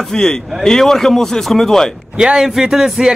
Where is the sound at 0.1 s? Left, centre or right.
Centre.